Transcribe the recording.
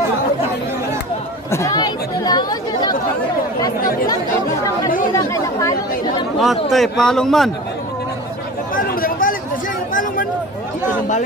Guys, kailangan jud ako. Best of luck kay siyang kanila kay napalong jud ako. Atay, palong man. Palong man, balik siya, palong man.